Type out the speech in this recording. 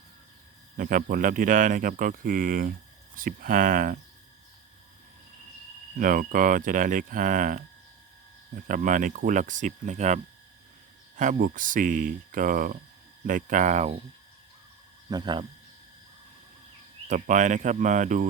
นะครับผลลัพธ์ที่ได้นะครับก็คือ 15 เราก็จะได้เลข5นะครับมาในคู่หลัก10นะครับ5บวก4ก็ได้9นะครับ ต่อไปนะครับมาดู